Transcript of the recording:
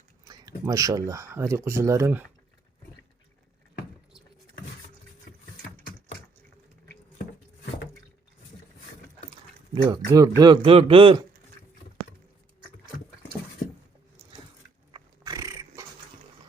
Maşallah. Hadi kuzularım. Dur, dur, dur, dur, dur.